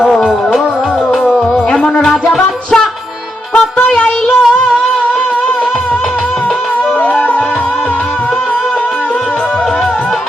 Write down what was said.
এমন রাজা বাদশা কত আইলো।